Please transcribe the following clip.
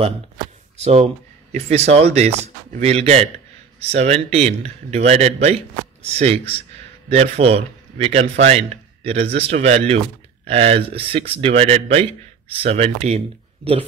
1. So if we solve this, we will get 17 divided by 6. Therefore, we can find the resistor value as 6 divided by 17. Therefore,